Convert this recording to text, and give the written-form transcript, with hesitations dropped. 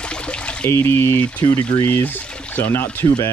82 degrees, so not too bad.